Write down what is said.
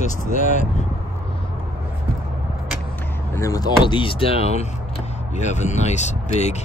Just that. And then with all these down, you have a nice big